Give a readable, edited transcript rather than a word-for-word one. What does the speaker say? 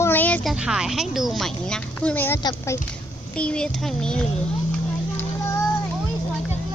รุ่งนี้จะถ่ายให้ดูใหม่นะพรุ่งนี้ก็จะไป รีวิวทางนี้เลย